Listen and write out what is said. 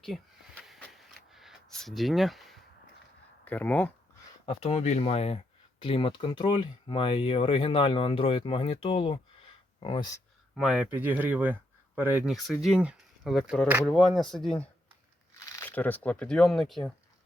Сидіння, кермо. Автомобіль має клімат-контроль, має оригінальну Android магнітолу. Ось, має підігріви передніх сидінь, електрорегулювання сидінь, 4 склопідйомники.